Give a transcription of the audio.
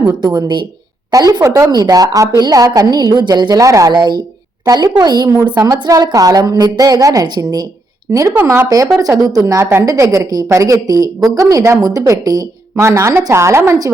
గుర్తు ఉంది. తల్లి ఫోటో మీద ఆ పిల్ల కన్నీళ్లు జలజలా రాలాయి. తల్లిపోయి 3 సంవత్సరాల కాలం నిర్దయగా నడిచింది. నిరుపమ పేపరు చదువుతున్న తండ్రి దగ్గరికి పరిగెత్తి బుగ్గ మీద ముద్దు పెట్టి, మా నాన్న చాలా మంచి.